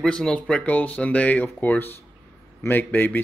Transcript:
Bristlenose Pleco's, and they of course make babies.